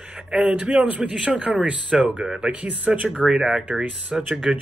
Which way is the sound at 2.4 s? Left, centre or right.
Right.